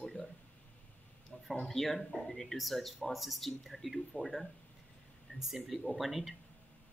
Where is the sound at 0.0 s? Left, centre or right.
Centre.